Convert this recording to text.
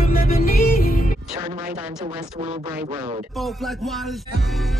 Turn right onto West Woolbright Road. Both like waters.